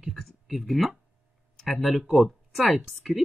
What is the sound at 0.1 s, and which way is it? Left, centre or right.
Speech, centre.